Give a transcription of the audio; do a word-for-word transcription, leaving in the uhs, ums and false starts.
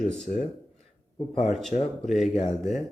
Şurası. Bu parça buraya geldi.